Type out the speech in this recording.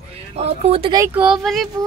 ओ फूट गई कोपरी।